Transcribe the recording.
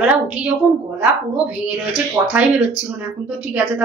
উঠি যখন গলা পুরো ভেঙে রয়েছে, কথাই বেরোচ্ছিল না। এখন তো ঠিক আছে।